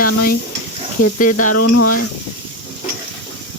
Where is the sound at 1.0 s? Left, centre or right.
Left.